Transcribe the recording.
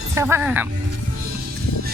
สภาพ